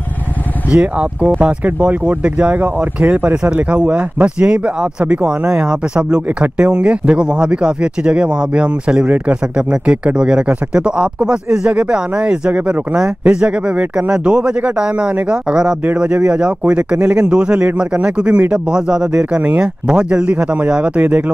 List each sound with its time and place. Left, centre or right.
0.7 s speech: right
6.2 s speech: right